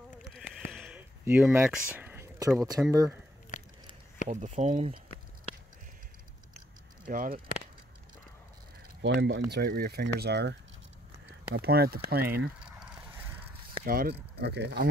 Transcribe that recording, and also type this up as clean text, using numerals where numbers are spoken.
UMX Turbo Timber. Hold the phone. Got it. Volume button's right where your fingers are. Now point at the plane. Got it? Okay, I'm